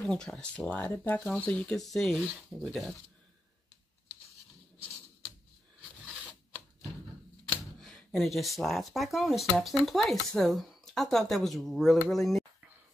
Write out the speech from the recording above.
I'm gonna try to slide it back on so you can see. Here we go. And it just slides back on and snaps in place. So I thought that was really, really neat.